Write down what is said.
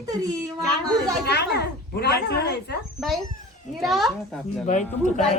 तरी मामा. बाई मीरा. बाई, तुमचं काय?